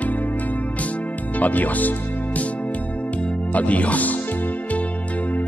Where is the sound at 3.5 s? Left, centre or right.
Left.